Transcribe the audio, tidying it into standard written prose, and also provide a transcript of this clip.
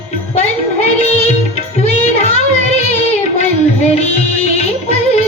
Pandhari वेढारे Pandhari.